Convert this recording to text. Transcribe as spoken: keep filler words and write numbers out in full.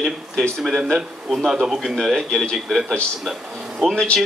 Teslim edenler, onlar da bugünlere, geleceklere taşısınlar. Onun için